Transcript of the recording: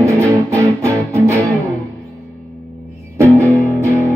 (no speech)